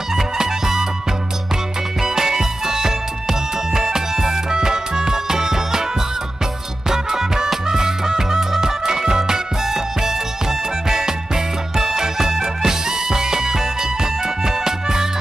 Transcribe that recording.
(no speech)